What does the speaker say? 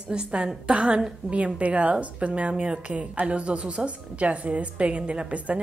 No están tan bien pegados, pues me da miedo que a los dos usos ya se despeguen de la pestaña.